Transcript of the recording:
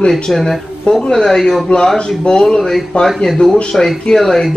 Izliječene. Pogledaj i oblaži bolove i patnje duša i tijela i.